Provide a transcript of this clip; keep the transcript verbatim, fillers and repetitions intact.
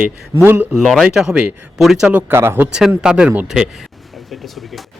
মূল লড়াইটা হবে পরিচালক কারা হচ্ছেন তাদের মধ্যে। আমি তো একটা ছবি।